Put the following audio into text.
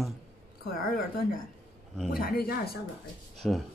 口沿有点断粘，不缠这件也下不来。是。